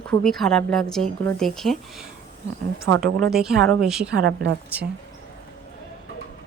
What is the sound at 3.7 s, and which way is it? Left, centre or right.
Speech, centre.